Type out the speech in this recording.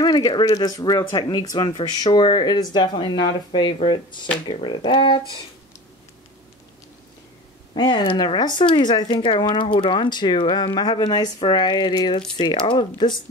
I'm going to get rid of this Real Techniques one for sure. It is definitely not a favorite, so get rid of that. Man, and the rest of these I think I want to hold on to. I have a nice variety. Let's see, all of this.